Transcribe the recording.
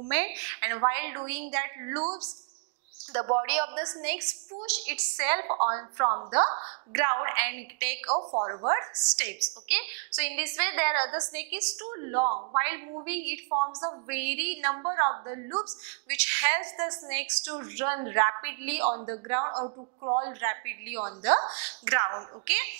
Movement, and while doing that loops, the body of the snakes push itself on from the ground and take a forward steps. Okay, so in this way there the snake is too long. While moving, it forms a very number of the loops which helps the snakes to run rapidly on the ground or to crawl rapidly on the ground. Okay.